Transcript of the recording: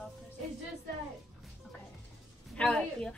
It's just that. Okay. How I feel.